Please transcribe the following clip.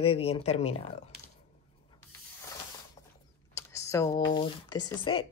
Quede bien terminado. So this is it.